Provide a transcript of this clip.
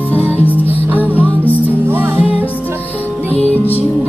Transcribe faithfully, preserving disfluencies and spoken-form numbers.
Fast, I want this to last. Need you.